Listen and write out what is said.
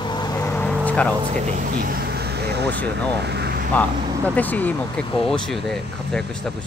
力をつけていき、奥州の、伊達氏も結構奥州で活躍した武